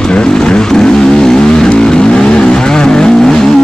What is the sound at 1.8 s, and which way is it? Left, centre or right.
Vehicle, left.